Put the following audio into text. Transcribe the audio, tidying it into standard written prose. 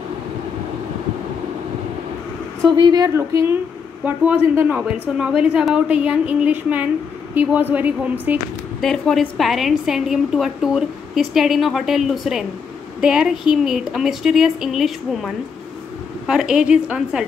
So we were looking what was in the novel. So novel is about a young Englishman. He was very homesick. Therefore his parents sent him to a tour. He stayed in a hotel Lucerne. There he met a mysterious English woman. Her age is uncertain.